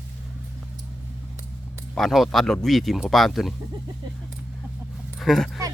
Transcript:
ปานเฮาตัดรถวีทีมเขาป้านตัวนี้